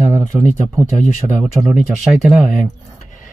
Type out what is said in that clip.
Rau nej cov phooj cov ywg sawv daws, ua tsaug rau nej cov saib thiab na.